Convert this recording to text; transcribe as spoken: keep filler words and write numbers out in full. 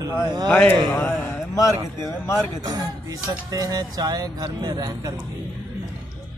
हाय। मार के मार के। पी सकते हैं चाय घर में रहकर भी।